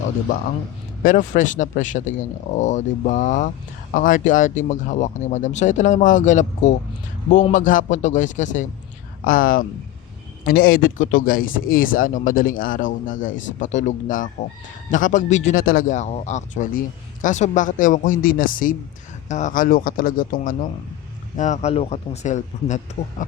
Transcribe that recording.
O, di ba? Pero fresh na fresh siya, tingnan niyo. O, di ba? Ang arte-arte maghawak ni Madam. So ito lang yung mga ganap ko. Buong maghapon to, guys, kasi ini-edit ko to, guys, is ano, madaling araw na, guys. Patulog na ako. Nakapag-video na talaga ako actually. Kaso bakit ewan ko hindi na save. Nakakaloka talaga tong ano, nakakaloka tong cellphone na to.